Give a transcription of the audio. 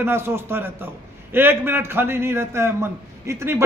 ना सोचता रहता हो, एक मिनट खाली नहीं रहता है मन। इतनी।